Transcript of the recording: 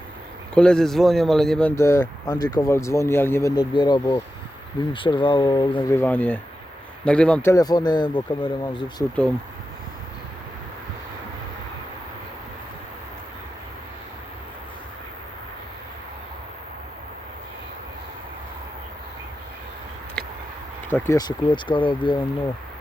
Koledzy dzwonią, ale nie będę, Andrzej Kowal dzwoni, ale nie będę odbierał, bo by mi przerwało nagrywanie. Nagrywam telefonem, bo kamerę mam zepsutą. Ptaki jeszcze kółeczka robią, no.